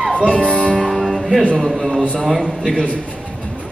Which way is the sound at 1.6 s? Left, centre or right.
Centre.